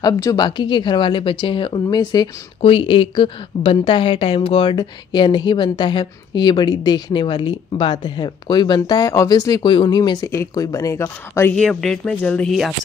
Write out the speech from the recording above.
अब जो बाकी के घर वाले बचे हैं उनमें से कोई एक बनता है टाइम गॉड या नहीं बनता है, ये बड़ी देखने वाली बात है। कोई बनता है ऑब्वियसली, कोई उन्हीं में से एक कोई बनेगा और ये अपडेट मैं जल्द ही आप।